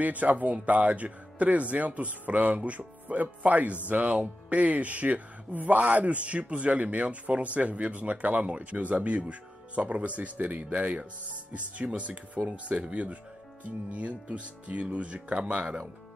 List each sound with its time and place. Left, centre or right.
0.0 s speech: right